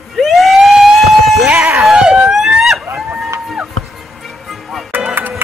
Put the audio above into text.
Yeah!